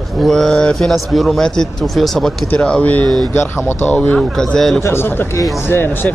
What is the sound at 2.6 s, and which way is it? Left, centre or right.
A man's voice, centre.